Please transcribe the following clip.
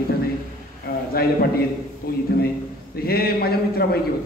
इथं नाही, जायले पाटील तो इथं नाही. तर हे माझ्या मित्रापैकी होते.